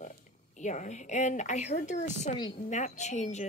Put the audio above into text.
Yeah, and I heard there were some map changes.